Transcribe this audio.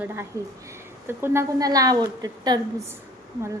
आहे. तर कुणाकुणाला आवडतं टरबूज? मला.